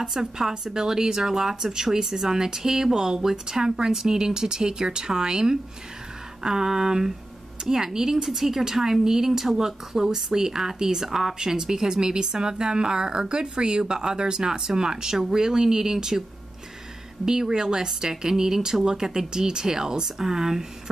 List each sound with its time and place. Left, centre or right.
0.0 s speech: centre
11.3 s speech: right